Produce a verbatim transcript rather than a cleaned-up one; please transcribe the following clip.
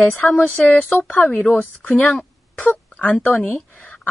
사무실 소파 위로 그냥 푹 앉더니.